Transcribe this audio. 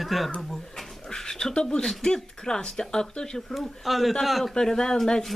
Треба було. Що то був стид красти, а хто ще вкрав, то так його перевели навіть.